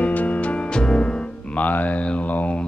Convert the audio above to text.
My lonely.